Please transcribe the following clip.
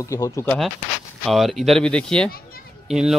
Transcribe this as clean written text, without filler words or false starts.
कि हो चुका है। और इधर भी देखिए इन लोग।